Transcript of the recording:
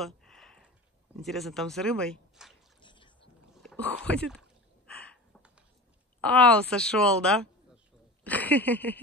Интересно, там с рыбой? Уходит. Ау, сошел, да?